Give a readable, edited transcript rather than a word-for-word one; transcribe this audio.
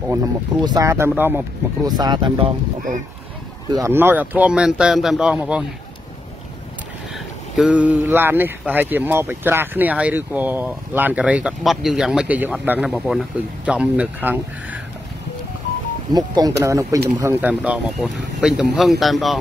ប្អូនមកគ្រួសារតែម្ដងមកគ្រួសារតែម្ដងបងប្អូនគឺអណោចអធមមែនតែម្ដងបងប្អូនគឺឡាននេះប្រហែលជាមកបច្រាស់គ្នាហើយឬក៏ឡានការ៉េគាត់បត់យើងយ៉ាងម៉េចក៏យើងអត់ដឹងដែរបងប្អូនណាគឺចំនៅខាងមុខកុងតឺន័រនឹងពេញទំហឹងតែម្ដងបងប្អូនពេញទំហឹងតែម្ដង។